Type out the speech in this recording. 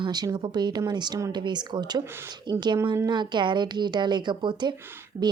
శనగపప్పు గిట్ట మన ఇష్టం ఉంటే వేసుకోవచ్చు. ఇంకేమన్నా క్యారెట్ గిట లేకపోతే.